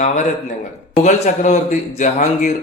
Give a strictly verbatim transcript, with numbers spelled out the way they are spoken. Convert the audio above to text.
നവരത്നങ്ങൾ. Mughal Chakravarthy Jahangir.